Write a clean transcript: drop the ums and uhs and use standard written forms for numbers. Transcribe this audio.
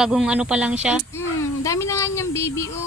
Bagong ano pa lang siya. Dami na nga niyang baby, oh.